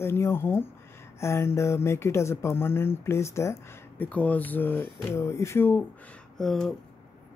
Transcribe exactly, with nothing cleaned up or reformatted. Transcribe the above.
In your home and uh, make it as a permanent place there, because uh, uh, if you uh,